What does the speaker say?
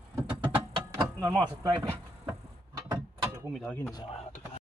Normaalselt välja. Siia kummi taha kinni saama natuke.